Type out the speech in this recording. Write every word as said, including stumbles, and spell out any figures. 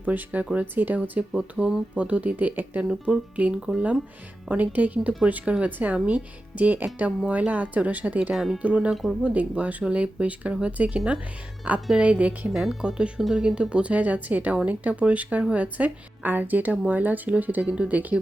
পরিষ্কার করেছি। এটা হচ্ছে প্রথম পদ্ধতিতে একটা নুপুর ক্লিন করলাম, অনেকটাই কিন্তু পরিষ্কার হয়েছে। আমি যে একটা ময়লা আছে ওটার সাথে এটা আমি তুলনা করব, দেখব আসলে পরিষ্কার হয়েছে কিনা। আপনারাই দেখে নেন কত সুন্দর কিন্তু বোঝাই যাচ্ছে এটা অনেকটা পরিষ্কার হয়েছে। আর যেটা ময়লা ছিল সেটা কিন্তু দেখে।